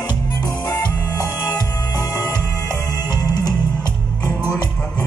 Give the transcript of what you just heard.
Qué bonita te